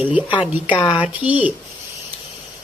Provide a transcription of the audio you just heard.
หรืออ่านฎีกาที่